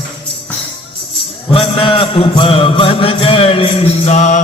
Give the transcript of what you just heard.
ವನ ಉಪವನಗಳಿಂದ.